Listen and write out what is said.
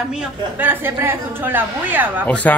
Mío, pero siempre se escuchó la bulla, va. O sea,